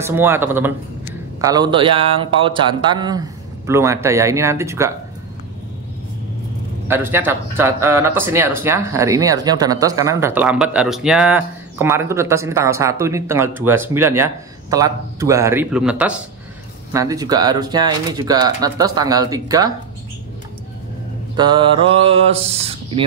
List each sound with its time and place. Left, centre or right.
0.0 s speech: centre
6.9 s speech: centre
21.4 s speech: centre